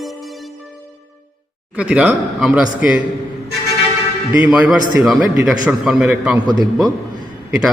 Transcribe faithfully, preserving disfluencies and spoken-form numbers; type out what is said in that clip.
শিক্ষার্থীরা, আমরা আজকে ডি ময়ভার্স থিওরামের ডিডাকশন ফর্মের একটা অঙ্ক দেখব। এটা।